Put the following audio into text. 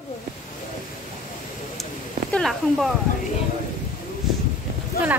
थ' लाखांबाय।